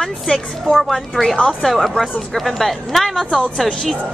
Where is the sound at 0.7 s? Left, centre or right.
Centre.